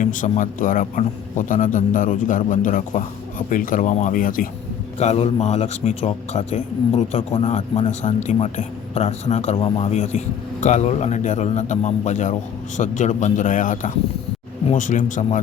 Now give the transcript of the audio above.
સમાજ દ્વારા પણ પોતાના ધંધા રોજગાર બંધ રાખવા અપીલ કરવામાં આવી હતી. કાલોલ મહાલક્ષ્મી ચોક ખાતે મૃતકોના આત્માને શાંતિ માટે પ્રાર્થના કરવામાં આવી હતી. કાલોલ અને ડેરોલના તમામ બજારો સજ્જડ બંધ રહ્યા હતા. મુસ્લિમ સમાજ.